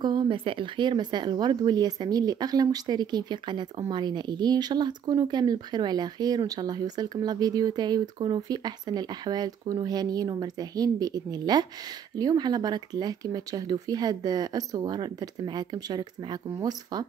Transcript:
مساء الخير، مساء الورد والياسمين لاغلى مشتركين في قناة ام مارينا إلي. ان شاء الله تكونوا كامل بخير وعلى خير، وان شاء الله يوصلكم la vidéo تاعي وتكونوا في أحسن الأحوال، تكونوا هانيين ومرتاحين بإذن الله. اليوم على بركة الله كما تشاهدوا في هاد الصور درت معاكم، شاركت معاكم وصفه.